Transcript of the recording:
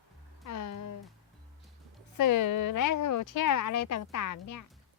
สื่อและโซเชียลอะไรต่างๆเนี่ย